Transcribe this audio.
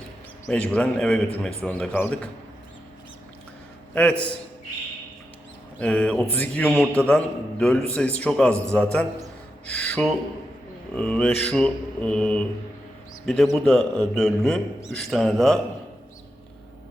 Mecburen eve götürmek zorunda kaldık. Evet. 32 yumurtadan döllü sayısı çok azdı zaten. Şu ve şu, bir de bu da döllü. 3 tane daha.